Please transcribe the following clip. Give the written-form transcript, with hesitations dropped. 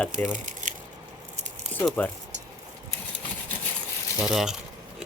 लागते मग. सुपर. तर.